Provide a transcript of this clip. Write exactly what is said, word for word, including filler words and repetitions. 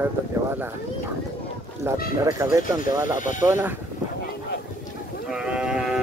Donde va la, la primera carreta, donde va la patona.